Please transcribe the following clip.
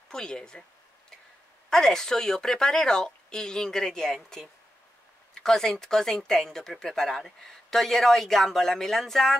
Pugliese. Adesso io preparerò gli ingredienti. Cosa intendo per preparare? Toglierò il gambo alla melanzana.